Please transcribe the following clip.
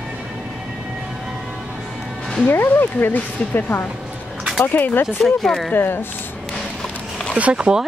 You're like really stupid, huh? Okay, let's see about this. Just like what?